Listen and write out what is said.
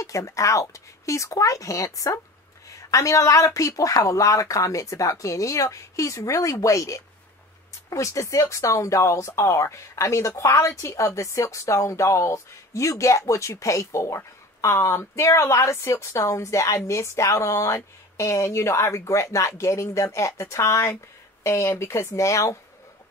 Him out. He's quite handsome. I mean, a lot of people have a lot of comments about Ken. You know, he's really weighted, which the Silkstone dolls are. I mean, the quality of the Silkstone dolls, you get what you pay for. There are a lot of Silkstones that I missed out on, and, you know, I regret not getting them at the time. And because now